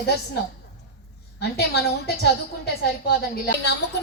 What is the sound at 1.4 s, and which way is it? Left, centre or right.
A woman's voice, left.